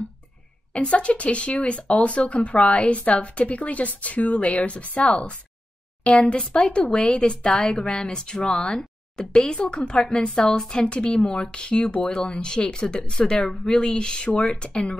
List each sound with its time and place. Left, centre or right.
0.7 s a woman's voice: left